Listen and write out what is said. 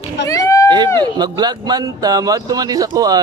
Eh, mag-vlog man ta, maadto man di sa kuan.